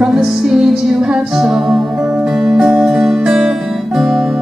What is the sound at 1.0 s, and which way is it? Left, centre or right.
A capella, centre.